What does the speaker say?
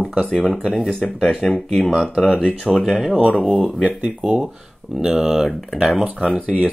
का सेवन करें जिससे पोटेशियम की मात्रा रिच हो जाए और वो व्यक्ति को डायमॉक्स खाने से ये।